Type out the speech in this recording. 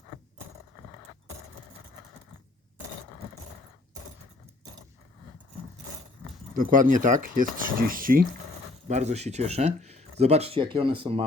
Dokładnie tak, jest 30. Bardzo się cieszę. Zobaczcie, jakie one są małe.